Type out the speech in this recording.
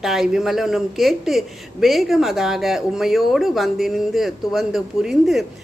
விமலனும் கேட்டு வேகமதாக உமையோடு வந்திருந்து துவந்து புரிந்து.